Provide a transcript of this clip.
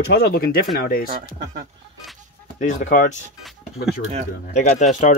Charizard looking different nowadays. These are the cards. I'm not sure what you're doing there. They got the starter.